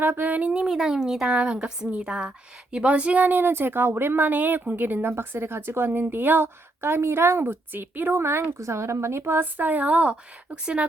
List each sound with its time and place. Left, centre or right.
0.0 s a woman's voice: right
8.1 s a woman's voice: right; by 10.8 s centre